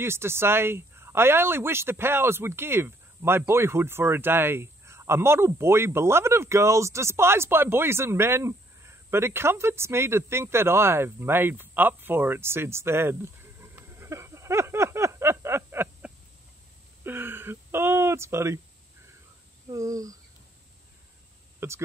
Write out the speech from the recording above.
Used to say, I only wish the powers would give my boyhood for a day. A model boy, beloved of girls, despised by boys and men. But it comforts me to think that I've made up for it since then. Oh, it's funny. Oh, that's good.